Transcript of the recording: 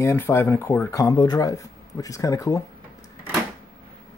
And 5¼ combo drive, which is kind of cool.